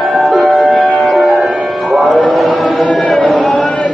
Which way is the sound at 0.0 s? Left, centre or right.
Centre.